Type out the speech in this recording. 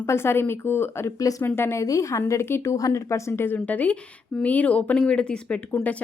Compulsory మీకు replacement అనేది 100కి 200% ఉంటుంది. మీరు ఓపెనింగ్ వీడియో తీసి పెట్టుకుంటే.